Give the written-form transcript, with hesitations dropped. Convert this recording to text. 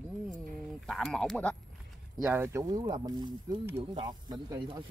Cũng tạm ổn rồi đó. Giờ chủ yếu là mình cứ dưỡng đọt định kỳ thôi.